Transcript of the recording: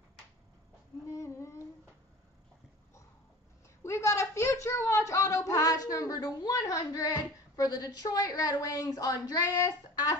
We've got a Future Watch auto patch number to 100 for the Detroit Red Wings, Andreas